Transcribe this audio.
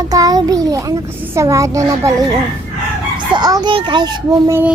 Pagkabili, ano kasi sarado na bali yun. So, okay guys, bumili.